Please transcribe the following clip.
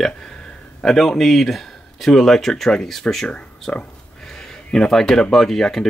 Yeah, I don't need two electric truggies for sure. So, you know, if I get a buggy, I can